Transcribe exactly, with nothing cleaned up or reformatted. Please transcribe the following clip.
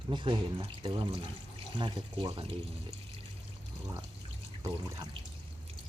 ไม่เคยเห็นนะ แต่ว่ามันน่าจะกลัวกันเองเลย เพราะว่า โตไม่ทัน